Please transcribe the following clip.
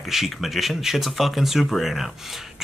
Chic Magician. Shit's a fucking super rare now.